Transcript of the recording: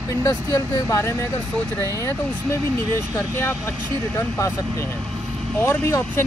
Industrial के बारे में अगर सोच रहे हैं तो उसमें भी निवेश करके आप अच्छी रिटर्न पा सकते हैं। और भी ऑप्शन।